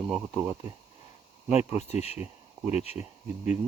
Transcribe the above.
Будемо готувати найпростіші курячі відбивні.